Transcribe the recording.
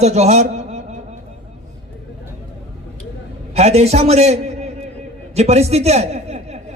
जोहार. ह्या देशामध्ये जी परिस्थिती आहे.